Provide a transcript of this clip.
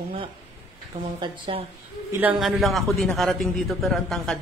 Nga, tumangkad siya. Ilang ano lang ako di nakarating dito pero ang tangkad.